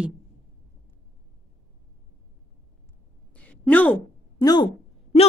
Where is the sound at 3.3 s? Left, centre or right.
Centre.